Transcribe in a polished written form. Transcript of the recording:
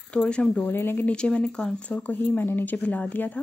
थोड़ी सी हम डो ले लेंगे। नीचे मैंने कॉर्नफ्लोर को ही मैंने नीचे फैला दिया था।